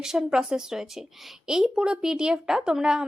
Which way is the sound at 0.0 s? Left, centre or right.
Centre.